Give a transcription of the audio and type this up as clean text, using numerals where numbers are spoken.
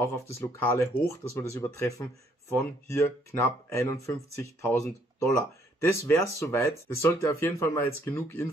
Auch auf das lokale Hoch, dass wir das übertreffen von hier knapp 51.000 Dollar. Das wär's soweit. Das sollte auf jeden Fall mal jetzt genug Info.